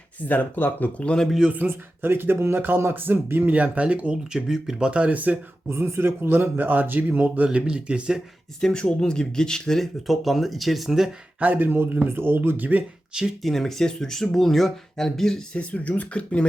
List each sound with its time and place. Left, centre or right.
0.3 s speech: left
1.0 s speech: centre
1.5 s a man's voice: right
3.5 s speech: right
4.4 s speech: centre
4.9 s speech: right
5.6 s a man's voice: right; by 8.2 s centre
8.6 s speech: centre
11.3 s a man's voice: right
13.4 s speech: centre
15.5 s speech: left